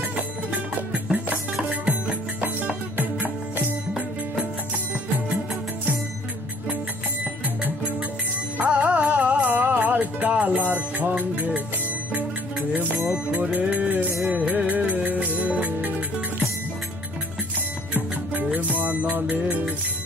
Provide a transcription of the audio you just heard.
আর colour সঙ্গে প্রেম করে প্রেমানলে।